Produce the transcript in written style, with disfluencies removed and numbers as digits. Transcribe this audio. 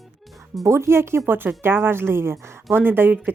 Будь-які почуття важливі, вони дають.